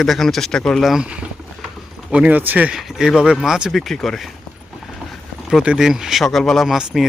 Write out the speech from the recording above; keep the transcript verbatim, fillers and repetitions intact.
দেখানোর চেষ্টা করলাম। উনি হচ্ছে এইভাবে মাছ বিক্রি করে, প্রতিদিন সকালবেলা মাছ নিয়ে।